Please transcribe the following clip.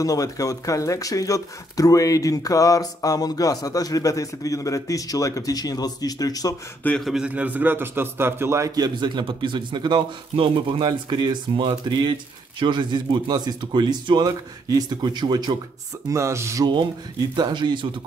Новая такая вот collection идет, Trading Cards Among Us. А также, ребята, если это видео набирает 1000 лайков в течение 24 часов, то я их обязательно разыграю, так что ставьте лайки, обязательно подписывайтесь на канал. Ну а мы погнали скорее смотреть, что же здесь будет. У нас есть такой лисенок, есть такой чувачок с ножом, и также есть вот такой